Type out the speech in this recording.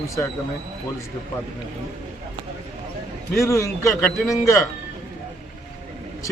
శాఖని, police డిపార్ట్మెంట్ని మీరు ఇంకా కఠినంగా.